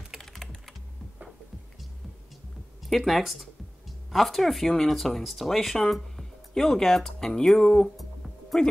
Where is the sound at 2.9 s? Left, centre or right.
Centre.